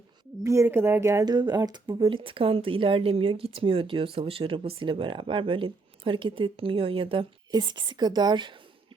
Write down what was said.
Bir yere kadar geldi ve artık bu böyle tıkandı, ilerlemiyor, gitmiyor diyor savaş arabasıyla beraber. Böyle hareket etmiyor ya da eskisi kadar.